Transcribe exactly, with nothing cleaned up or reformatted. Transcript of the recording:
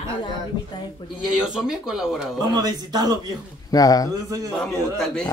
Y ellos son bien colaboradores. Vamos a visitarlos, viejo. Ajá. Vamos, tal vez.